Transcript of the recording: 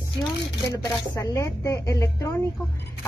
Del brazalete electrónico.